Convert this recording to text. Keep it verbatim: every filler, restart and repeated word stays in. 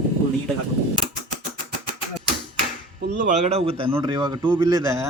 Full ನೀಟಾಗಿ ಹಾಕ್ಬೇಕು. Full ಒಳಗಡೆ ಹೋಗುತ್ತೆ ನೋಡ್ರಿ. ಇವಾಗ ಟೂಬ್ ಇಲ್ಲಿದೆ.